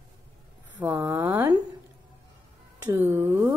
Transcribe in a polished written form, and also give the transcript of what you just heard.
1, 2.